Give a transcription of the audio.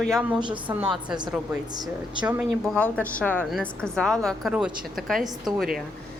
Я можу сама це зробити. Чого мені бухгалтерша не сказала? Коротше, така історія.